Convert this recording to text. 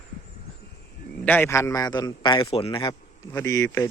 ได้พันธุ์มาตอนปลายฝนนะครับ พอดีไป